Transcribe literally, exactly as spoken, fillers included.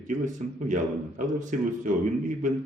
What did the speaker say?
Хотілося уявлення, але в силу цього він міг би.